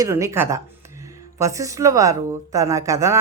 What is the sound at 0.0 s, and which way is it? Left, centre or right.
A woman's voice, centre.